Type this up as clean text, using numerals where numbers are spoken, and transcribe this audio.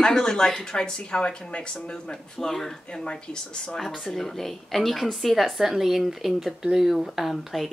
I really like to try to see how I can make some movement and flow in my pieces. So I'm absolutely. And you can see that certainly in the blue plate.